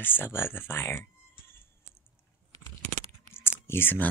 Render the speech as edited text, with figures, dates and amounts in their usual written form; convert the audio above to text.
I love the fire. Use some